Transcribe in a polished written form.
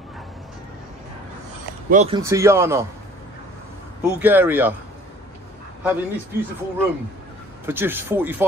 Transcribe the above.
Welcome to Yana, Bulgaria. Having this beautiful room for just 45.